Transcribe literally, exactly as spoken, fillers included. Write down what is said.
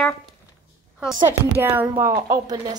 I'll set you down while I open this.